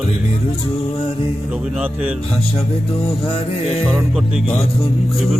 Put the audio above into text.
রবীন্দ্রনাথের স্মরণ করতে গিয়ে বিভিন্ন।